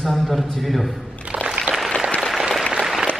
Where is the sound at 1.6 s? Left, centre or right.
Centre.